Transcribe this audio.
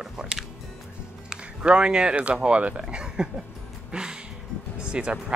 Of course. Growing it is a whole other thing. Seeds are